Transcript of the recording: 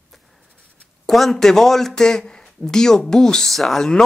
Quante volte Dio bussa al